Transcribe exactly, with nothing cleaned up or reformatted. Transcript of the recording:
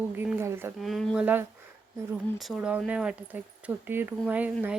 गिन घालतात, म्हणून मला रूम सोडावं नाही वाटत आहे. छोटी रूम आहे नाही.